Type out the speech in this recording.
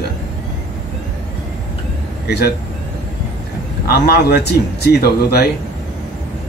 其實阿媽到底知唔知道到底？